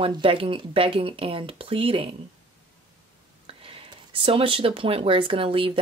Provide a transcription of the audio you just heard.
Begging and pleading. So much to the point where it's going to leave